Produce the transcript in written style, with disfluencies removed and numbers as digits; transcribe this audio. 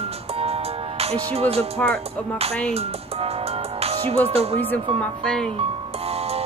And she was a part of my fame. She was the reason for my fame.